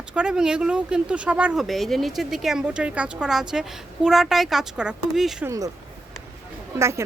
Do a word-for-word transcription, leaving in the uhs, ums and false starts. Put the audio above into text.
করা এবং এগুলোও কিন্তু সবার হবে। এই যে নিচের দিকে এমব্রয়ডারি কাজ করা আছে, পুরাটাই কাজ করা, খুবই সুন্দর দেখেন।